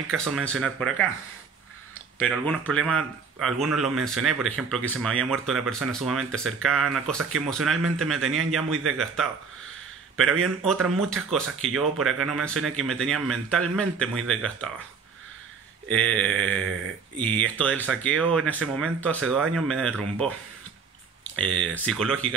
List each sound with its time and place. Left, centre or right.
0.1 s speech: centre
2.1 s speech: centre
10.4 s speech: centre
15.9 s speech: centre
21.5 s speech: right
21.7 s speech: centre